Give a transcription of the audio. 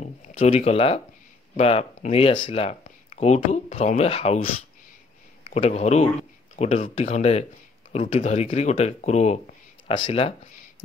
ଚୋରି କଲା ବା ନେଇ ଆସିଲା। କେଉଁଠୁ? From A house, ଗୋଟେ ଘରୁ ଗୋଟେ ରୁଟି ଖଣ୍ଡେ, ରୁଟି ଧରିକିରି ଗୋଟେ କ୍ରୋ ଆସିଲା।